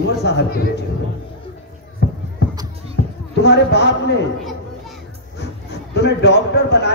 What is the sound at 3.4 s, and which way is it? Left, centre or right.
Speech, left.